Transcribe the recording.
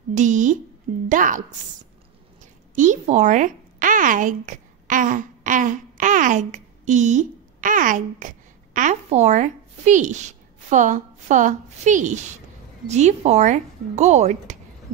D, ducks. E for egg. A, egg. E, egg. F for fish. F, F, fish. G for goat.